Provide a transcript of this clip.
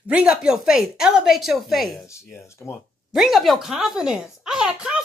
Bring up your faith. Elevate your faith. Yes, yes. Come on. Bring up your confidence. I had confidence.